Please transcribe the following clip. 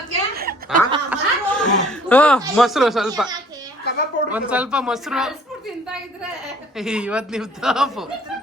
ಮೊಸರು ಸ್ವಲ್ಪ, ಒಂದ್ ಸ್ವಲ್ಪ ಮೊಸರು. ಇವತ್ ನೀವು ತಪ್ಪು.